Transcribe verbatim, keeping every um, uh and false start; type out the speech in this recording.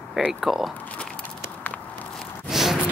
Very cool.